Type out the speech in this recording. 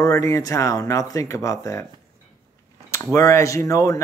Already in town. Now think about that. Whereas you know.